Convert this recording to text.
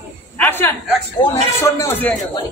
Action. Action. Action ne hoise.